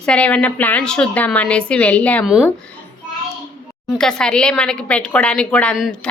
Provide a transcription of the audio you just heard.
సరే ఏమన్నా ప్లాంట్స్ చూద్దాం అనేసి వెళ్ళాము. ఇంకా సర్లే మనకి పెట్టుకోవడానికి కూడా అంత.